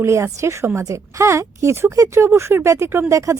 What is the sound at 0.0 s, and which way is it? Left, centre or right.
Speech, right.